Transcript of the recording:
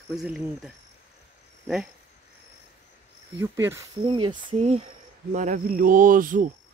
Coisa linda, né? E o perfume, assim, maravilhoso.